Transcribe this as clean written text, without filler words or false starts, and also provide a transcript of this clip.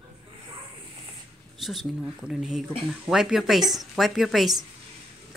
Sus, Ginoo ko na, nahigop na. Wipe your face. Wipe your face.